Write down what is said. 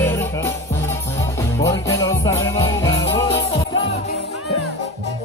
Porque nos arremangamos.